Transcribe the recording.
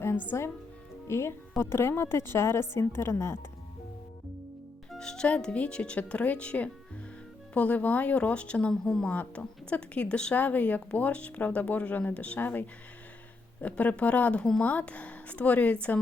Ензим і отримати через інтернет. Ще двічі чи тричі поливаю розчином гумату. Це такий дешевий, як борщ, правда, борщ вже не дешевий. Препарат гумат створюється.